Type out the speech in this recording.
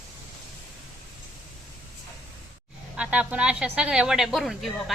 आता आपण अशा सगळ्या वड्या भरून घेऊ.